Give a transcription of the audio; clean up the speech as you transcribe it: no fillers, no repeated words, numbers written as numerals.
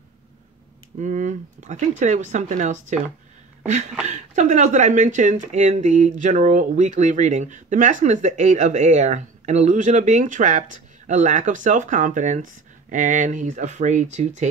I think today was something else too. Something else that I mentioned in the general weekly reading. The masculine is the Eight of Air, an illusion of being trapped, a lack of self-confidence, and he's afraid to take